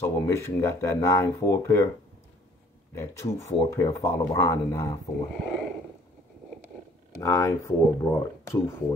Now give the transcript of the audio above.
So when Michigan got that 9-4 pair, that 2-4 pair followed behind the 9-4. 9-4 brought 2-4.